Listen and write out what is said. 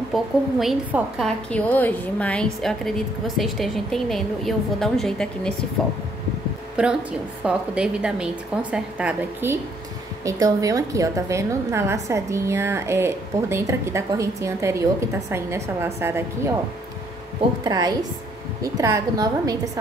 Um pouco ruim de focar aqui hoje, mas eu acredito que você esteja entendendo e eu vou dar um jeito aqui nesse foco. Prontinho, foco devidamente consertado aqui. Então, venho aqui, ó, tá vendo? Na laçadinha, por dentro aqui da correntinha anterior, que tá saindo essa laçada aqui, ó, por trás. E trago novamente essa